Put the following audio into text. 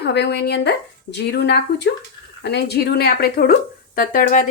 હવે હું એની અંદર જીરું નાખું છું અને જીરુંને આપણે થોડું તતડવા.